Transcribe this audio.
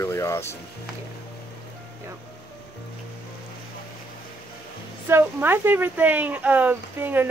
Really awesome. Yeah. Yep. So my favorite thing of being a